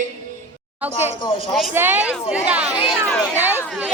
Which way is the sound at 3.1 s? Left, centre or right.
Centre.